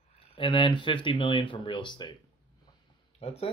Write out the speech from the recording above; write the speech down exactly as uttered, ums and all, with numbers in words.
And then fifty million from real estate. That's it.